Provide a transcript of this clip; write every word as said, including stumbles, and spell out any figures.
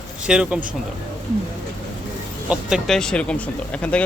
সেরকম সুন্দর, প্রত্যেকটাই সেরকম সুন্দর। এখান থেকে।